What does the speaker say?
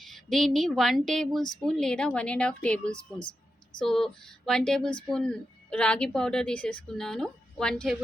దీన్ని 1 table spoon లేదా 1.5 table spoons. So 1 table spoon రాగి పౌడర్ తీసేసుకున్నాను. 1 టేబుల్.